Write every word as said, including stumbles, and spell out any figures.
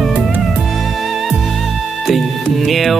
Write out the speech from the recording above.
Tình nghèo.